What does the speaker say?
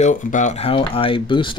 About how I boost